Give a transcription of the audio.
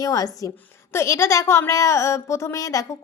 আসছি। তো এটা দেখো আমরা প্রথমে দেখো।